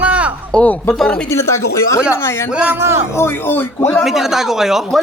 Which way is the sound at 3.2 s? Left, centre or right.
Left.